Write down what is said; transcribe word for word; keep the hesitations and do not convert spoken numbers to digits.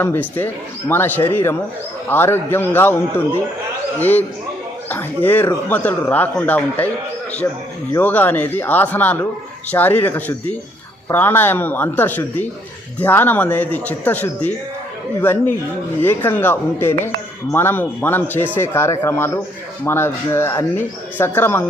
ప్రారంభిస్తే మన శరీరము ఆరోగ్యంగా ఉంటుంది. ఏ ఏ రుగ్మతలు రాకుండా ఉంటాయి. యోగా అనేది ఆసనాలు శారీరక శుద్ధి, ప్రాణాయామం అంతర్శుద్ధి, ధ్యానం అనేది చిత్తశుద్ధి. ఇవన్నీ ఏకంగా ఉంటేనే మనము మనం చేసే కార్యక్రమాలు మన అన్నీ సక్రమంగా.